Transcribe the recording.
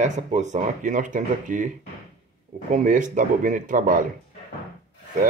Nessa posição aqui nós temos aqui o começo da bobina de trabalho, certo?